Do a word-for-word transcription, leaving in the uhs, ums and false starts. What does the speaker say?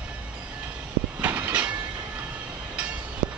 (no speech)